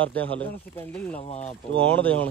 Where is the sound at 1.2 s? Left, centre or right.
Left.